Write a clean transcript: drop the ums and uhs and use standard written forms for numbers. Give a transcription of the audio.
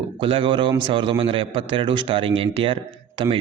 Kulagouravam 1972, starring NTR, Tamil.